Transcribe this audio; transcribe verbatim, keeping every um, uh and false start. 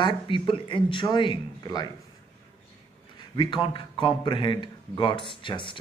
Bad people enjoying life. We can't comprehend God's justice.